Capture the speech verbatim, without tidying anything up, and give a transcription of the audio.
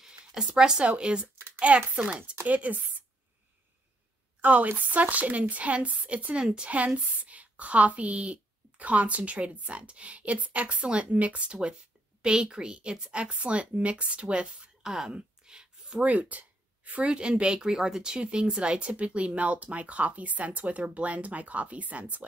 Espresso is excellent. It is, oh, it's such an intense, it's an intense coffee concentrated scent. It's excellent mixed with bakery. It's excellent mixed with um, fruit. Fruit and bakery are the two things that I typically melt my coffee scents with or blend my coffee scents with.